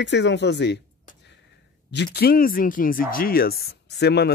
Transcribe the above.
O que vocês vão fazer? De 15 em 15 dias, semana